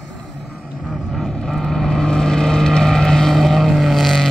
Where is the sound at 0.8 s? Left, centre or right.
Centre.